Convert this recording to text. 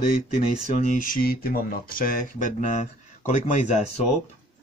Ty nejsilnější, ty mám na třech bednách. Kolik mají zásob?